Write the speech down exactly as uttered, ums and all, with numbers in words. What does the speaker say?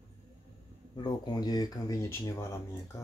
Locul unde când vine cineva la mine în casă.